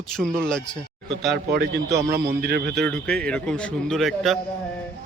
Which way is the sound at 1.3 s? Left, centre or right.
Right.